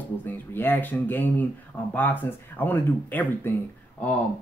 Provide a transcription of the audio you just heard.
Things, reaction, gaming, unboxings. I want to do everything.